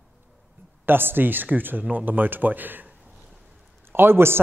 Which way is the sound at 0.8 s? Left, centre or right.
Right.